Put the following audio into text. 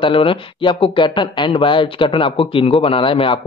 बता रहा हूँ कि आपको captain and vice captain आपको किनको बनाना है। मैं आपको।